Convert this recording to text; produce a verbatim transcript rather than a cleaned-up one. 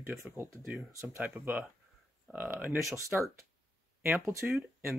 Difficult to do some type of a uh, initial start amplitude and